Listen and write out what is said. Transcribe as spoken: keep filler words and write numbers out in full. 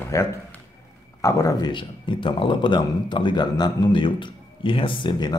Correto? Agora veja, então a lâmpada um está ligada na, no neutro e recebendo